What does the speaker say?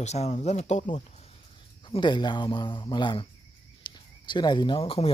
Sao là rất là tốt luôn, không thể nào mà làm. Trước này thì nó không hiểu.